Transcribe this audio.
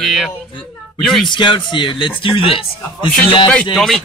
Here. We're two scouts here. Let's do this. This is last Shut your face, dummy.